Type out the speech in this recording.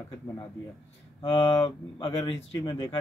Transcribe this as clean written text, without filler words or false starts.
बना दिया। अगर हिस्ट्री में देखा।